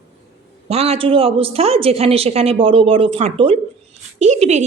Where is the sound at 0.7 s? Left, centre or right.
Right.